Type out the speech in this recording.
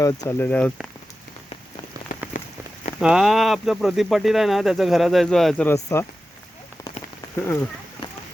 आहोत, चाललेले आहोत. हा आपला प्रदीप पाटील आहे ना, त्याच्या घरात जायचा रस्ता. हां.